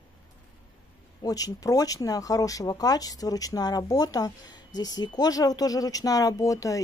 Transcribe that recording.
Очень прочная, хорошего качества, ручная работа. Здесь и кожа тоже ручная работа.